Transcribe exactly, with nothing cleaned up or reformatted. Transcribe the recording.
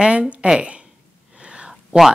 And eight. One.